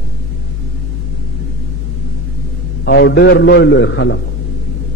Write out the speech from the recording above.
او ډېر لوی لوی خلک.